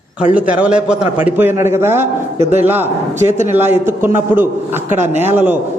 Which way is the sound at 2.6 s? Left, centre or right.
Centre.